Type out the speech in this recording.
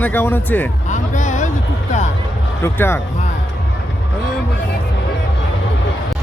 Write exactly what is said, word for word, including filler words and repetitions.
কেমন হচ্ছে? টুকটাক। টুকটাক। হ্যাঁ।